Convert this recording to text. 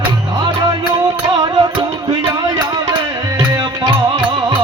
ધારયું પર દુઃખ આવે.